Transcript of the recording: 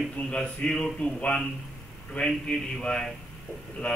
दूंगा 0 to 1 20 dy plus।